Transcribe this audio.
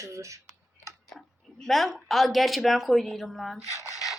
Gerçi ben koyduydum lan.